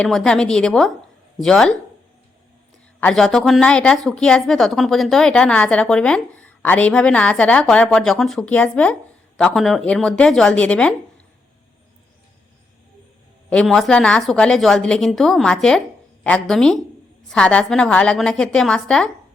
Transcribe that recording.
এর মধ্যে আমি দিয়ে দেব জল। আর যতক্ষণ না এটা শুকিয়ে আসবে ততক্ষণ পর্যন্ত এটা নাড়াচাড়া করবেন। আর এইভাবে নাড়াচাড়া করার পর যখন শুকিয়ে আসবে তখন এর মধ্যে জল দিয়ে দেবেন। এই মশলা না শুকালে জল দিলে কিন্তু মাছের একদমই স্বাদ আসবে না, ভালো লাগবে না খেতে মাছটা।